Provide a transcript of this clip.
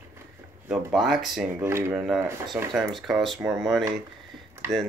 The boxing, believe it or not, sometimes costs more money than